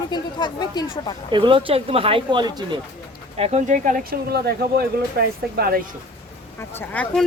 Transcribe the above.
কিন্তু থাকবে 300 টাকা। এগুলো হচ্ছে একদম high quality net. এখন যে কালেকশনগুলো দেখাবো এগুলোর প্রাইস থাকবে 250। আচ্ছা, এখন।